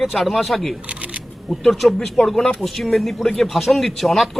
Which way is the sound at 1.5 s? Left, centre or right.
Centre.